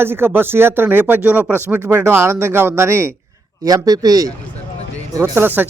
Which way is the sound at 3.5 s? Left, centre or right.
Right.